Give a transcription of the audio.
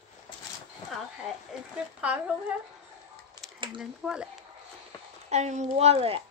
Okay, is this part over here? And then wallet. And wallet.